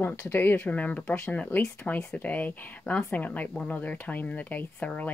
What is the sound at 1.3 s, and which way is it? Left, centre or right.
Speech, left.